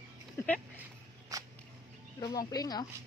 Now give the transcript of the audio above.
ระวังปลิ้งเหรอ?